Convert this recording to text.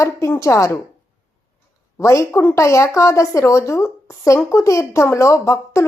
సమర్పించారు. వైకుంఠ ఏకాదశి రోజు శంకుతీర్థంలో భక్తులు.